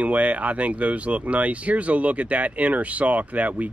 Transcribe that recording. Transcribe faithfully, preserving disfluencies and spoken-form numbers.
Way. I think those look nice. Here's a look at that inner sock that we